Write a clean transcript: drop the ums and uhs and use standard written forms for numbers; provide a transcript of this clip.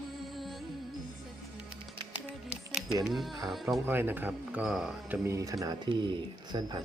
เหรียญปล้องอ้อยนะครับ ก็จะมีขนาดที่เส้นผ่าน